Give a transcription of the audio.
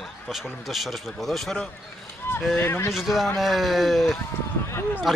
Που ασχολούμαι τόσες ώρες με το ποδόσφαιρο. Νομίζω ότι ήταν.